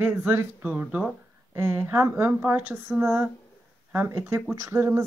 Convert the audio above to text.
Ve zarif durdu. Hem ön parçasını hem etek uçlarımızı.